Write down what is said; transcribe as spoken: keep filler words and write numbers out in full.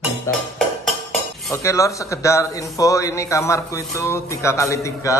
Mantap. Oke lor, sekedar info, ini kamarku itu tiga kali tiga.